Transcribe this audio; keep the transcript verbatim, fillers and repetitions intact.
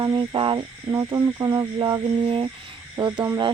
আগামীকাল নতুন কোনো ব্লগ নিয়ে। তো তোমরা।